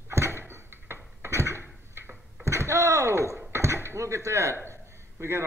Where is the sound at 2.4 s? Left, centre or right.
Right.